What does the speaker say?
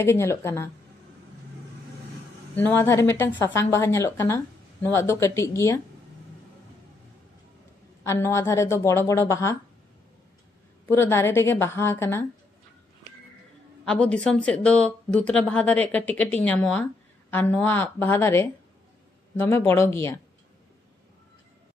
ᱜᱮ ᱧᱮᱞᱚᱜ ᱠᱟᱱᱟ᱾ ᱱᱚᱣᱟ ᱫᱷᱟᱨᱮ ᱢᱤᱫᱴᱟᱝ ᱥᱟᱥᱟᱝ ᱵᱟᱦᱟ ᱧᱮᱞᱚᱜ ᱠᱟᱱᱟ, ᱱᱚᱣᱟ ᱫᱚ ᱠᱟᱹᱴᱤᱡ ᱜᱮᱭᱟ᱾ ᱟᱨ ᱱᱚᱣᱟ ᱫᱷᱟᱨᱮ ᱫᱚ ᱵᱚᱲᱚ ᱵᱚᱲᱚ ᱵᱟᱦᱟ, ᱯᱩᱨᱟᱹ ᱫᱟᱨᱮ ᱨᱮᱜᱮ ᱵᱟᱦᱟ ᱟᱠᱟᱱᱟ᱾ ᱟᱵᱚ ᱫᱤᱥᱚᱢ ᱥᱮᱫ ᱫᱚ ᱫᱩᱛᱨᱟ ᱵᱟᱦᱟ ᱫᱟᱨᱮ ᱠᱟᱹᱴᱤᱡ ᱠᱟᱹᱴᱤᱡ ᱧᱟᱢᱚᱜᱼᱟ, ᱟᱨ ᱱᱚᱣᱟ ᱵᱟᱦᱟ ᱫᱟᱨᱮ ᱫᱚᱢᱮ ᱵᱚᱲᱚ ᱜᱮᱭᱟ᱾